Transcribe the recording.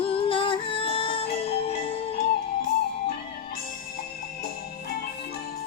นั้น